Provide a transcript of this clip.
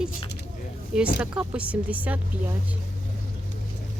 І ось така по 75.